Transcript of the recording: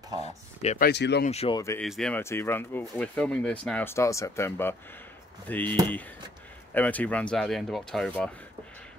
Pass. Yeah, basically, long and short of it is the MOT run. We're filming this now, start of September. The MOT runs out at the end of October.